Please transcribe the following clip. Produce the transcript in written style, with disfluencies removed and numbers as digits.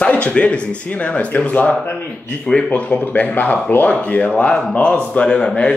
Site deles em si, né? Nós temos lá geekway.com.br/blog, é lá nós do Arena Nerd.